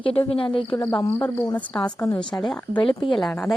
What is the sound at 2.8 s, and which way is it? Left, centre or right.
Speech, left.